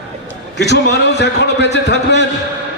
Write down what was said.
কিছু মানুষ এখনো বেঁচে থাকবেন।